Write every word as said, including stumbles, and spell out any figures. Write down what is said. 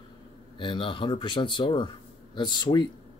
And a hundred percent silver. That's sweet.